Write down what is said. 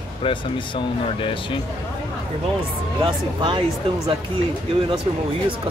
Para essa missão no Nordeste, hein? Irmãos, graça e paz, estamos aqui, eu e nosso irmão Wilson, com a